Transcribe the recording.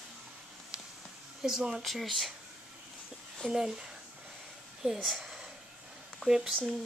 His launchers, and then his grips and